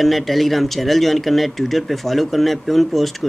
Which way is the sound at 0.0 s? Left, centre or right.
Centre.